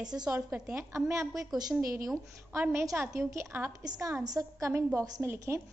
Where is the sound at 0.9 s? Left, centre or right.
Right.